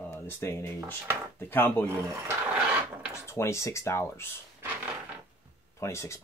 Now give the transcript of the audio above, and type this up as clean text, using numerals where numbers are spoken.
This day and age. The combo unit is $26. 26.